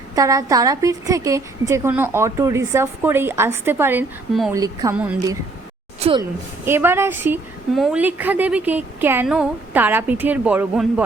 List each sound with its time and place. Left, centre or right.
0.2 s a woman's voice: centre
6.0 s speech: right
6.7 s a woman's voice: centre